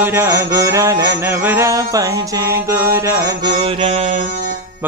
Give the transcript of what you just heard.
गोरा गोराला नवरा पाहिजे गोरा गोरा.